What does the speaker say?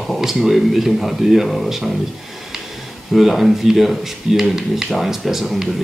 Aus, nur eben nicht in HD, aber wahrscheinlich würde ein Wiederspielen mich da eines Besseren belehren.